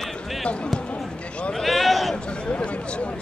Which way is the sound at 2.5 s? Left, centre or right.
Left.